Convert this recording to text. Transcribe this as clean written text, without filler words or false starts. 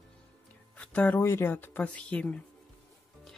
Второй ряд по схеме.